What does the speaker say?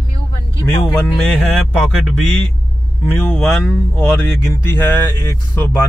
Mu 1 में है pocket B mu 1 और ये गिनती है 192।